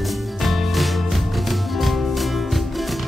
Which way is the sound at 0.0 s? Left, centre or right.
Centre.